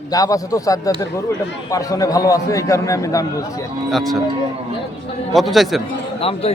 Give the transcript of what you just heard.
গাব আছে তো, চার দাঁতের গরু, এটা পার্সনে ভালো আছে, এই কারণে আমি দাম বলছি আর কি। আচ্ছা, কত চাইছেন? দাম তো।